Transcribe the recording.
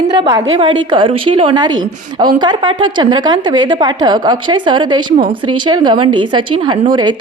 बागेवाडीकर, Rishi Lonari, Omkar Pathak, Chandrakant Ved Pathak, Akshay Sardeshmukh, Srisaila Gawandi, Sachin हन्नुरे.